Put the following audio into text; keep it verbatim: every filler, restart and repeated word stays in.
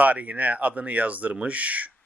Tarihine adını yazdırmış.